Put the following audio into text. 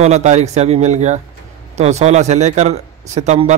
16 तारीख से अभी मिल गया। तो 16 से लेकर सितंबर।